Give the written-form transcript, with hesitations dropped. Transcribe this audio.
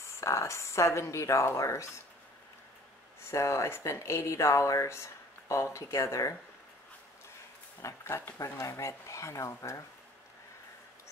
$70. So I spent $80 altogether. And I forgot to bring my red pen over.